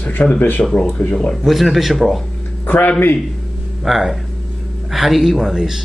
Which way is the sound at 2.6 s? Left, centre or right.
Left.